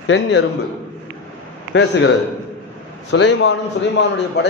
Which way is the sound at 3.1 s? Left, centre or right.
Left.